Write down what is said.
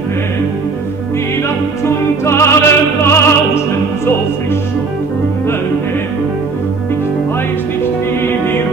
Die Nacht und alle rauschen so frisch und wunderhell. Ich weiß nicht, wie mir.